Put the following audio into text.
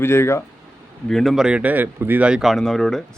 ചെയ്യുക. വീണ്ടും പറയട്ടെ, പുതിയതായി കാണുന്നവരോട്.